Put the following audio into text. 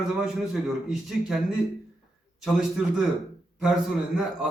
Her zaman şunu söylüyorum. İşçi kendi çalıştırdığı personeline.